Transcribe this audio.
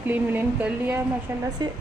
Clean व्लीन कर लिया है माशाल्लाह से।